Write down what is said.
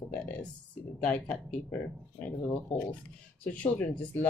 That is. See the die cut paper, right? The little holes. So children just love.